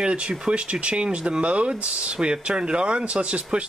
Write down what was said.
Here that you push to change the modes. We have turned it on, so let's just push.